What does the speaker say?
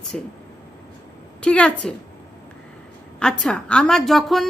ঠিক আছে। আচ্ছা, আমার যখন